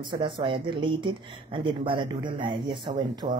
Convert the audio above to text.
So that's why I deleted and didn't bother do the live. Yes, I went to a